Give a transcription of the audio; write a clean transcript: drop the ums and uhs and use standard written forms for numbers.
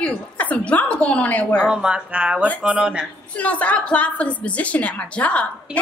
You. I got some drama going on at work. Oh my God, what's going on now? You know, so I applied for this position at my job.